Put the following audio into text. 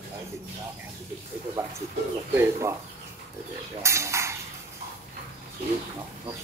Thì nó sử dụng cái cho bạn sử dụng là phê mà để cho nó sử dụng nó.